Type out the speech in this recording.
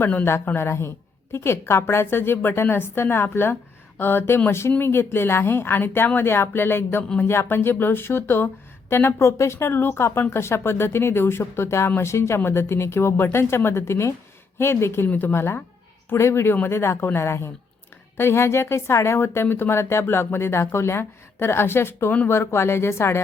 बनवून दाखवणार आहे. ठीक आहे. कापडाचं जे बटन असतं ना आपलं, ते मशीन मी घेतलेलं आहे आणि त्यामध्ये आपल्याला एकदम म्हणजे आपण जे ब्लाऊज शिवतो त्यांना प्रोफेशनल लुक आपण कशा पद्धतीने देऊ शकतो त्या मशीनच्या मदतीने किंवा बटनच्या मदतीने, हे देखील मी तुम्हाला पुढे व्हिडिओमध्ये दाखवणार आहे. तर ह्या ज्या काही साड्या होत्या मी तुम्हाला त्या ब्लॉगमध्ये दाखवल्या. तर अशा स्टोन वर्कवाल्या ज्या साड्या.